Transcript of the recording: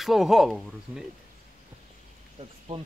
Прийшло в голову, розумієте? Так.